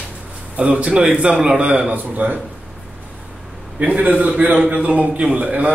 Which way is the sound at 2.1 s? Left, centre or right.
Right.